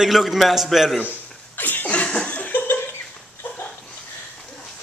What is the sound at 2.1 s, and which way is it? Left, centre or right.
Laughter, left.